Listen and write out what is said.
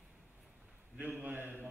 Neongo e